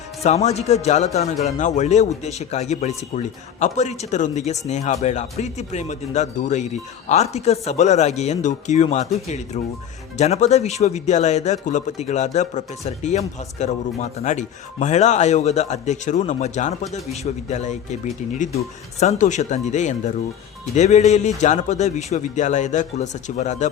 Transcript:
ಸಾಮಾಜಿಕ ಜಾಲತಾಣಗಳನ್ನು ಒಳ್ಳೆಯ ಉದ್ದೇಶಕ್ಕಾಗಿ ಬಳಸಿಕೊಳ್ಳಿ. ಅಪರಿಚಿತರೊಂದಿಗೆ ಸ್ನೇಹ ಬೇಡ, ಪ್ರೀತಿ ಪ್ರೇಮದಿಂದ ದೂರ ಇರಿ, ಆರ್ಥಿಕ ಸಬಲರಾಗಿ ಎಂದು ಕಿವಿಮಾತು ಹೇಳಿದರು. ಜನಪದ ವಿಶ್ವವಿದ್ಯಾಲಯದ ಕುಲಪತಿಗಳಾದ ಪ್ರೊಫೆಸರ್ ಟಿಎಂ ಭಾಸ್ಕರ್ ಅವರು ಮಾತನಾಡಿ, ಮಹಿಳಾ ಆಯೋಗದ ಅಧ್ಯಕ್ಷರು ನಮ್ಮ ಜಾನಪದ ವಿಶ್ವವಿದ್ಯಾಲಯಕ್ಕೆ ಭೇಟಿ ನೀಡಿದ್ದು ಸಂತೋಷ ತಂದಿದೆ ಎಂದರು. ಇದೇ ವೇಳೆಯಲ್ಲಿ ಜಾನಪದ ವಿಶ್ವವಿದ್ಯಾಲಯದ ಕುಲಸಚಿವರಾದ.